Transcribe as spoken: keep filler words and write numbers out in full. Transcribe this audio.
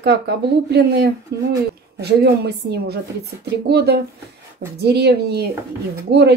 Как облуплены. Ну и живем мы с ним уже тридцать три года в деревне и в городе.